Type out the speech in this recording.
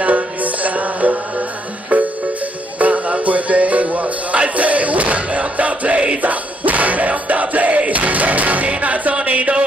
Amistad, nada puede igualar. I say, welcome the place, welcome the place. Sonido.